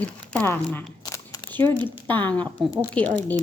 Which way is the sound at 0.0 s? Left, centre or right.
Centre.